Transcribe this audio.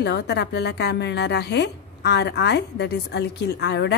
तर आपल्याला काय मिळणार आहे? Ri, that is alkyl iodide.